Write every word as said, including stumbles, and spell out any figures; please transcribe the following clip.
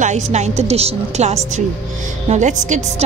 Life ninth edition, class three. Now let's get started.